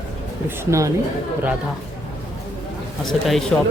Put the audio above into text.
कृष्ण आणि राधा असं काही शॉप.